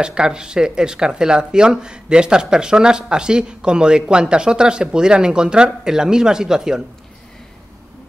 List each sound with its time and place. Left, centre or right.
0.0 s speech: centre